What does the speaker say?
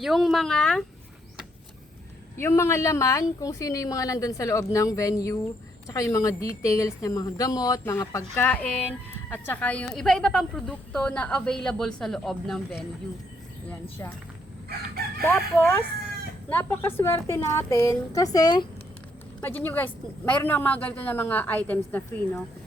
Yung mga laman, kung sino yung mga nandun sa loob ng venue, tsaka yung mga details ng mga gamot, mga pagkain, at tsaka yung iba-iba pang produkto na available sa loob ng venue. Ayan siya. Tapos, napakaswerte natin kasi, imagine nyo guys, mayroon ng mga ganito na mga items na free, no?